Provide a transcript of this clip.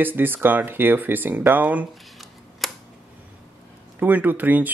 Place this card here facing down. 2 into 3 inch